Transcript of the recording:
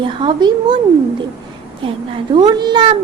হবে মন্ডে। ক্যাঙ্গারুর।